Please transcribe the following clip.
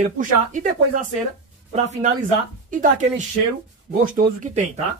Puxar e depois a cera para finalizar e dar aquele cheiro gostoso que tem, tá?